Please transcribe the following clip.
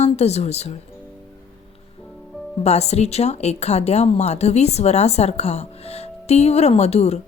झुळझुळ. बासरीच्या एखाद्या माधवी स्वरासारखा तीव्र मधुर.